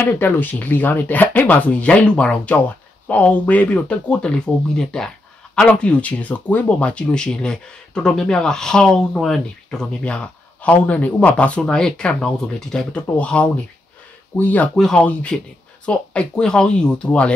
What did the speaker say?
နဲ့တက်လို့ရှိရင်လှေကားနဲ့တက်အဲ့မှာဆိုရင်ရိုက်လူမှာတော့ကြောက်ရတယ်။ပေါင်မဲပြီးတော့တက်ကိုတယ်လီဖုန်းမီးနဲ့တက်အဲ့လောက်ထိကိုချင်နေဆိုကွင်းပေါ်မှာကြည့်လို့ရှိရင်လေတော်တော်များများကဟောင်းနွမ်းနေပြီ။တော်တော်များများကဟောင်းနွမ်းနေ။ဥပမာဘာစီလိုနာရဲ့ Camp Nou ဆိုလေဒီတိုင်းပဲတော်တော်ဟောင်းနေပြီ။ကွင်းကြီးကကွင်းဟောင်းကြီးဖြစ်နေဆိုတော့အဲ့ကွင်းဟောင်းကြီးကိုသူတို့ကလည်း